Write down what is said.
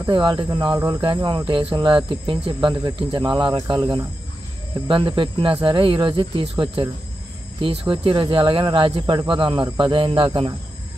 వాళ్ళకి 4 రోజులు కానీ మమ్మల్ని స్టేషన్లో తిప్పించి ఇబ్బంది పెట్టించారు. నానా రకాలుగా ఇబ్బంది పెట్టినా సరే ఈరోజు తీసుకొచ్చారు. తీసుకొచ్చి ఈరోజు ఎలాగైనా రాజీ పడిపోదాం అన్నారు 10 అయిన దాకా.